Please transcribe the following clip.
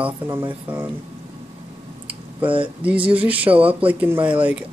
Often on my phone. But these usually show up like in my like